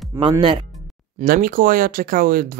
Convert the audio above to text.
Mannerheim. Na Mikołaja czekały dwa.